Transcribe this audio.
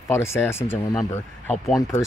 FUD Assassins, and remember, help one person.